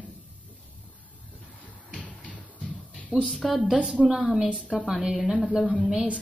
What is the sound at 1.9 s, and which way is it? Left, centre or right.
Music, left.